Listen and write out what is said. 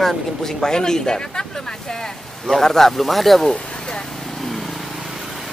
Bikin pusing Pak Hendy ntar. Jakarta belum ada. Jakarta belum ada, Bu. Ada.